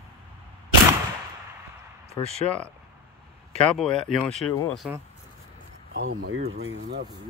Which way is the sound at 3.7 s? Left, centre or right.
Centre.